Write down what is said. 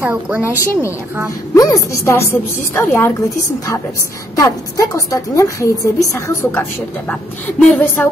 საუკუნეში მიიღო. მონასტრის დაარსების ისტორია არგვეთის მთავრებს დავით და კონსტანტინე მხეიძეების სახელს უკავშირდება. მერვე.